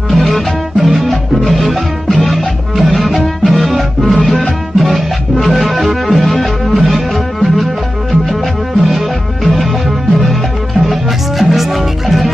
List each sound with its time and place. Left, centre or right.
0.1 s music: centre